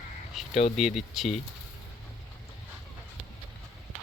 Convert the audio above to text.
সেটাও দিয়ে দিচ্ছি।